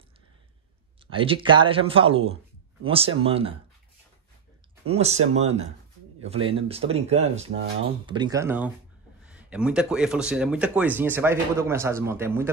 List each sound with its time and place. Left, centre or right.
1.1 s speech: centre
4.8 s speech: right